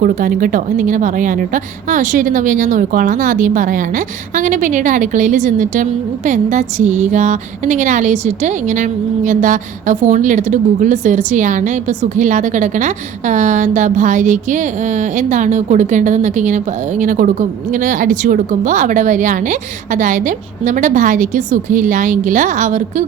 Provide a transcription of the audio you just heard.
കൊടുക്കാനും കേട്ടോ എന്നിങ്ങനെ പറയാണ് കേട്ടോ. ആ ശരി നവ്യ, ഞാൻ നോക്കിക്കോളാം എന്ന് ആദ്യം പറയാണ്. അങ്ങനെ പിന്നീട് അടുക്കളയിൽ ചെന്നിട്ട് ഇപ്പം എന്താ ചെയ്യുക എന്നിങ്ങനെ ആലോചിച്ചിട്ട് ഇങ്ങനെ എന്താ ഫോണിലെടുത്തിട്ട് ഗൂഗിളിൽ സെർച്ച് ചെയ്യാണ്. ഇപ്പോൾ സുഖമില്ലാതെ കിടക്കണ എന്താ ഭാര്യയ്ക്ക് എന്താണ് കൊടുക്കേണ്ടതെന്നൊക്കെ ഇങ്ങനെ ഇങ്ങനെ കൊടുക്കും, ഇങ്ങനെ അടിച്ചു കൊടുക്കുമ്പോൾ അവിടെ വരികയാണ്. അതായത് നമ്മുടെ ഭാര്യയ്ക്ക് സുഖമില്ല എങ്കിൽ അവർക്ക്